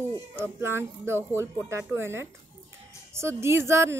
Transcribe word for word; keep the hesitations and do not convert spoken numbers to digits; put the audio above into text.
Uh, plant the whole potato in it. So these are